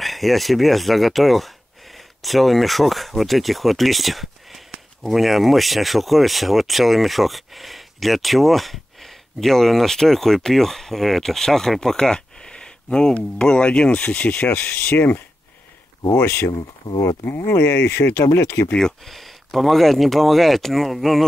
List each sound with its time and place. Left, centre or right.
0.0 s speech: centre
11.7 s a sound: centre
13.4 s speech: left
14.5 s speech: left
17.2 s speech: left
19.0 s speech: centre